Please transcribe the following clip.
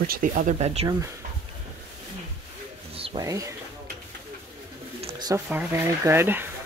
To the other bedroom. This way. So far, very good.